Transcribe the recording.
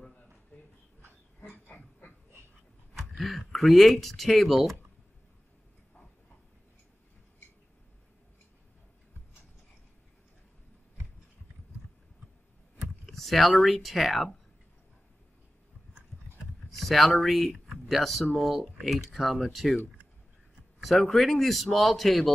Create table salary tab, salary decimal 8, 2. So I'm creating these small tables.